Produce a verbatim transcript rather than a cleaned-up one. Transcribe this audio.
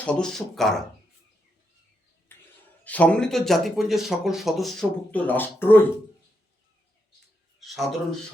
সদস্য কারা? সম্মিলিত জাতিপুঞ্জের সকল সদস্যভুক্ত রাষ্ট্রই সাধারণ।